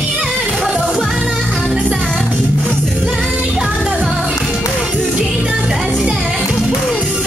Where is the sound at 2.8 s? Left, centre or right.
Centre.